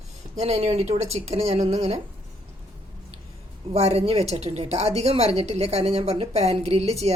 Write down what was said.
ഞാൻ അതിന് വേണ്ടിയിട്ട് ഇവിടെ ചിക്കന് ഞാനൊന്നിങ്ങനെ വരഞ്ഞ് വെച്ചിട്ടുണ്ട് കേട്ടോ. അധികം വരഞ്ഞിട്ടില്ല, കാരണം ഞാൻ പറഞ്ഞു പാൻ ഗ്രില്ല് ചെയ്യാൻ.